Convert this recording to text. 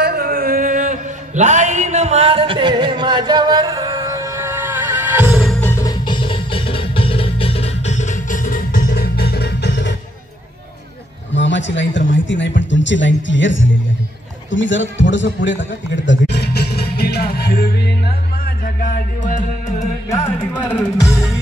Line मारते माझ्यावर. मामाची लाईन तर माहिती नाही, पण तुमची लाईन क्लिअर झालेली आहे. तुम्ही जरा थोडंसं पुढे टाका, तिकडे दगड. तिला फिरवीन माझ्या गाडीवर, गाडीवर.